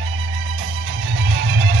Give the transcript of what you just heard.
(no speech)